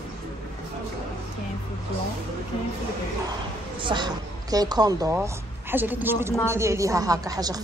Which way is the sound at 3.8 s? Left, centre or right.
Centre.